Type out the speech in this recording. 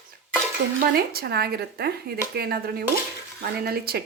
ತುಂಬಾ ಚೆನ್ನಾಗಿರುತ್ತೆ. ಇದಕ್ಕೆ ಏನಾದರೂ ನೀವು ಮನೆಯಲ್ಲಿ ಚಟ್ನಿ.